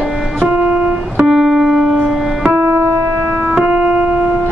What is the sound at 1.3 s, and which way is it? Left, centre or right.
Keyboard, centre.